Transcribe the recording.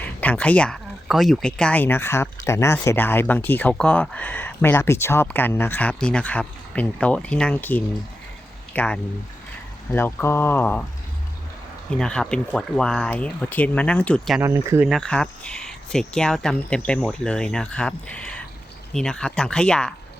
ถังขยะก็อยู่ใกล้ๆนะครับ แต่น่าเสียดายบางทีเขาก็ ไม่รับผิดชอบกันนะครับ นี่นะครับ เป็นโต๊ะที่นั่งกิน กัน แล้วก็ นี่นะครับ เป็นขวดไวน์บทเทียนมานั่งจุดกันตอนกลางคืนนะครับ เศษแก้วเต็มไปหมดเลยนะครับ นี่นะครับถังขยะ